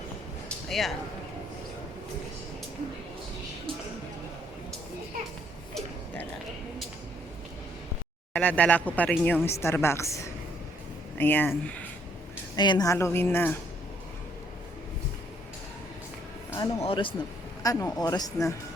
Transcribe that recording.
Ayan. Dala. Dala-dala ko pa rin yung Starbucks. Ayan. Ayan, Halloween na. Anong oras na? Anong oras na?